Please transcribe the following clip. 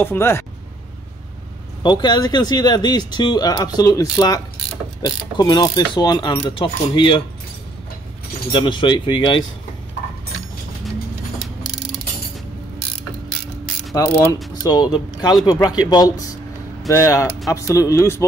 From there. Okay, as you can see there, these two are absolutely slack. They're coming off this one and the top one here. Just to demonstrate for you guys. That one. So the caliper bracket bolts, they are absolutely loose. But